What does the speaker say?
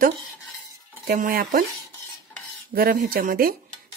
त्यामुळे आपण गरम ह्याच्यामध्ये.